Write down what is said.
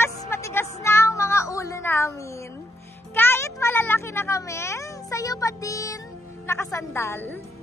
Mas matigas na ang mga ulo namin. Kahit malalaki na kami, sa'yo pa din nakasandal.